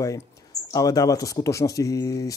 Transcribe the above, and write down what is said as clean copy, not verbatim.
Ale dáva to v skutočnosti.